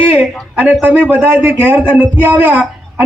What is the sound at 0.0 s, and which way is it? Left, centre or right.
A man's voice, right.